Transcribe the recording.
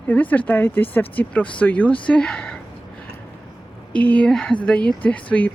І ви звертаєтеся в ці профсоюзи і здаєте свої.